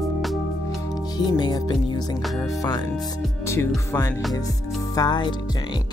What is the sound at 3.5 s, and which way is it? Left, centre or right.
Speech, centre.